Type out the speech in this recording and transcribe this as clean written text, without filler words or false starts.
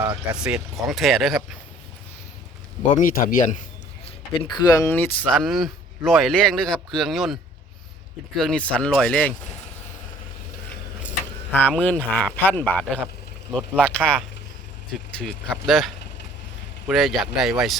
เกษตรของแท้เด้อครับ บ่มีทะเบียน เป็นเครื่องนิสสัน100แรงเด้อครับ เครื่องยนต์ เป็นเครื่องนิสสัน100แรง55,000 บาทนะครับลดราคา ถึกๆครับเด้อ ผู้ใดอยากได้ไว้